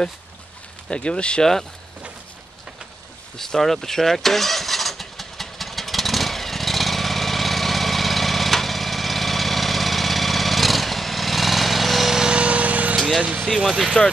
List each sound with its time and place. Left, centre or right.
0.8 s speech: left
1.4 s speech: centre
3.3 s vehicle: centre
12.3 s lawn mower: right
13.2 s speech: centre
13.7 s speech: centre